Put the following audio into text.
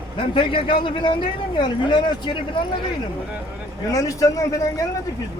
Ben PKK'lı falan değilim yani. Yunan askeri falan da değilim. Yunanistan'dan falan gelmedik biz.